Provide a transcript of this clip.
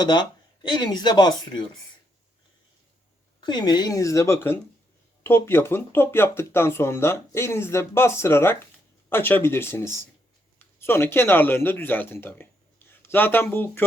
Da elimizle bastırıyoruz. Kıymayı elinizle bakın. Top yapın. Top yaptıktan sonra da elinizle bastırarak açabilirsiniz. Sonra kenarlarını da düzeltin tabii. Zaten bu